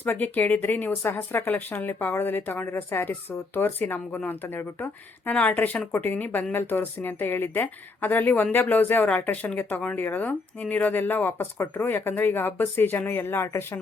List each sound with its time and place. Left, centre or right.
0.0 s speech: left